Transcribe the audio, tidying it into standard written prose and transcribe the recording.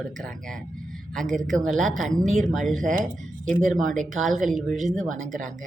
கொடுக்குறாங்க. அங்கே இருக்கவங்கெல்லாம் கண்ணீர் மல்க எம்பெருமானுடைய கால்களில் விழுந்து வணங்குறாங்க.